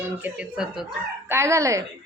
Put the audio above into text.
किती चरतो. काय झालंय?